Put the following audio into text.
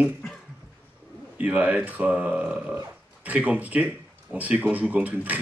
Il va être très compliqué. On sait qu'on joue contre une très